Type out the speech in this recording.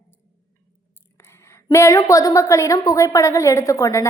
மேலும் பொதுமக்களிடம் புகைப்படங்கள் எடுத்துக் கொண்டனர்.